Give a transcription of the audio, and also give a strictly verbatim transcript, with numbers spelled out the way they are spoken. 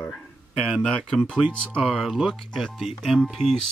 And that completes our look at the M P